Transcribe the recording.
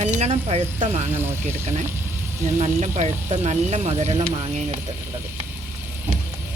നല്ലോണം പഴുത്ത മാങ്ങ നോക്കിയെടുക്കണേ. ഞാൻ നല്ല പഴുത്ത നല്ല മധുരമുള്ള മാങ്ങയാണ് എടുത്തിട്ടുള്ളത്.